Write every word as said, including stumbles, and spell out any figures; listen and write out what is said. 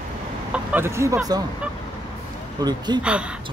아, 저 케이팝상. 우리 케이팝.